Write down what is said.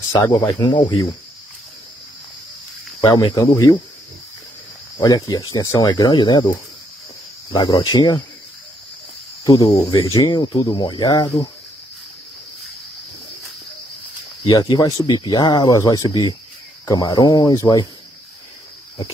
Essa água vai rumo ao rio. Vai aumentando o rio. Olha aqui, a extensão é grande, né? Da grotinha. Tudo verdinho, tudo molhado. E aqui vai subir piabas, vai subir camarões, vai... Aqui.